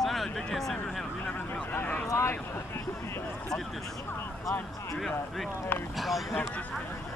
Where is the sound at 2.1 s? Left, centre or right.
Left.